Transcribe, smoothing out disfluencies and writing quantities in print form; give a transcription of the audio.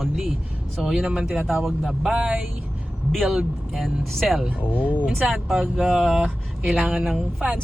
Only. So, yun naman tinatawag na buy, build, and sell. Oh. Minsan, pag kailangan ng funds,